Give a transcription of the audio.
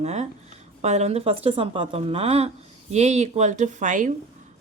இப்போ அதில் வந்து ஃபஸ்ட்டு சம் பார்த்தோம்னா, a equal to 5.